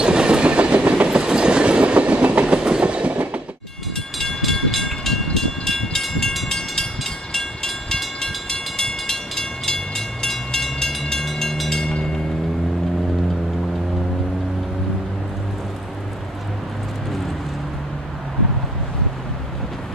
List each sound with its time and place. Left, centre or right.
0.0 s train: centre
1.0 s train: centre
4.2 s train: centre